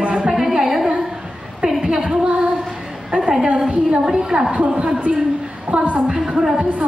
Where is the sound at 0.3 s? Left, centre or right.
Centre.